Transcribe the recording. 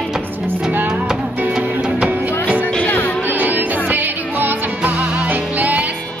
Just by. They said he was a high class.